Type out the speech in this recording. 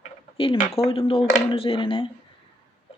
Elimi koydum dolgumun üzerine.